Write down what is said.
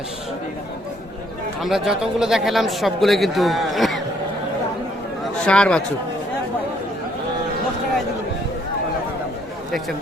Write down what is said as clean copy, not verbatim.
আমরা যতগুলো দেখালাম সবগুলো কিন্তু ষাঁড় বাছুর দেখছেন।